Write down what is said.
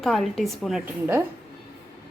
1/4 teaspoon ഇട്ടിട്ടുണ്ട്.